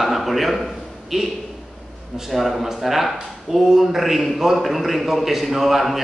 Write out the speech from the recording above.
Napoleón y, no sé ahora cómo estará, un rincón, pero un rincón que si no vas muy